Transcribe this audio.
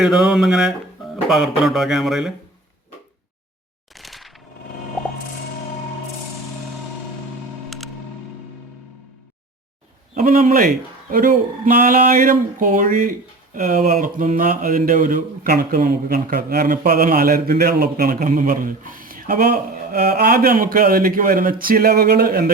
എഴുതുന്നതൊന്നിങ്ങനെ പകർത്തണം കേട്ടോ ക്യാമറയിൽ. അപ്പോൾ നമ്മളേ ഒരു 4000 കോഴി വളർത്തുന്ന അതിന്റെ ഒരു കണക്ക് നമുക്ക് കണക്കാക്കാം. കാരണം ഇപ്പോൾ അത് 4000-ന്റെ ആണല്ലോ കണക്കാണെന്ന് പറഞ്ഞു. അപ്പോൾ ആദ്യം നമുക്ക് അതിലേക്ക് വരുന്ന ചിലവുകൾ.